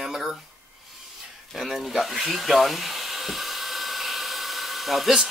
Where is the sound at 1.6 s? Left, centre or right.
Centre.